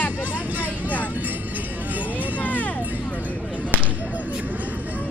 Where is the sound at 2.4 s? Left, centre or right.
Left.